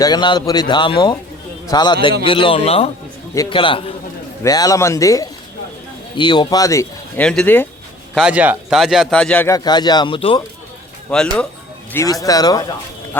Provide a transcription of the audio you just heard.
జగన్నాథపురి ధాము చాలా దగ్గరలో ఉన్నాం. ఇక్కడ వేల మంది ఈ ఉపాధి ఏంటిది, కాజా తాజాగా కాజా అమ్ముతూ వాళ్ళు జీవిస్తారు.